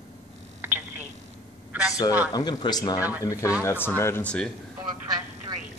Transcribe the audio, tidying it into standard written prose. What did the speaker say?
Emergency. Press 1 So I'm going to press 9, indicating that's emergency. Or press 3.